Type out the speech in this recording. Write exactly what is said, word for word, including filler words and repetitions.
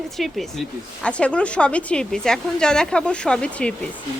Three piece. Three piece. আচ্ছা, এগুলো সবই থ্রি পিস। এখন যা দেখাবো সবই থ্রি পিস।